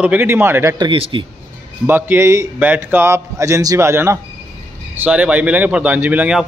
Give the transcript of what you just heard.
रुपये की डिमांड है ट्रैक्टर की इसकी। बाकी बैठ का आप एजेंसी में आ जाना, सारे भाई मिलेंगे, प्रधान जी मिलेंगे आप।